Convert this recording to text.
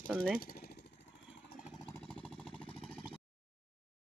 ఉంది.